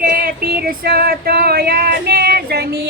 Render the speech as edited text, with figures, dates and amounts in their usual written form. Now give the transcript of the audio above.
પીરસો તોય અમે જમી.